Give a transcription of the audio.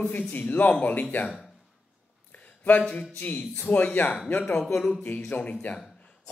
Phi chỉ lo bỏ lý cha và chỉ chỉ错呀，要找个路给上lý cha.